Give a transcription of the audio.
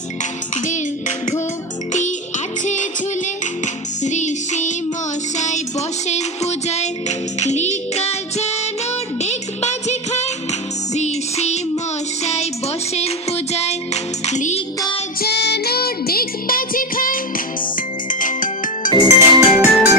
দীর্ঘটি আছে ঝুলে, ঋষি মশাই বসেন পূজায়, লিকার যেন ডিগবাজি খায়। ঋষি মশাই বসেন পূজায়, লিকার যেন ডিগবাজি খায়।